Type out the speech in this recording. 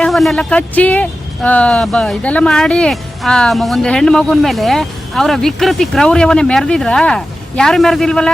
ದೇಹವನ್ನೆಲ್ಲ ಕಚ್ಚಿ ಇದೆಲ್ಲ ಮಾಡಿ ಒಂದು ಹೆಣ್ಣು ಮಗುನ ಮೇಲೆ ಅವರ ವಿಕೃತಿ ಕ್ರೌರ್ಯವನ್ನೇ ಮೆರೆದಿದ್ರ? ಯಾರು ಮೆರೆದಿಲ್ವಲ್ಲ.